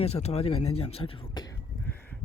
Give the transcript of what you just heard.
에서 도라지가 있는지 한번 살펴볼게요.